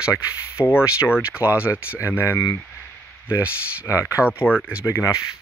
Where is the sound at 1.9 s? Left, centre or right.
Left.